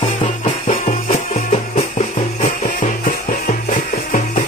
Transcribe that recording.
(no speech)